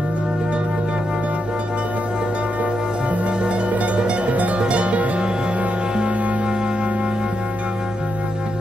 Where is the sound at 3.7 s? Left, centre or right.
Right.